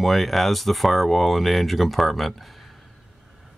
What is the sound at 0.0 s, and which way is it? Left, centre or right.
Speech, centre.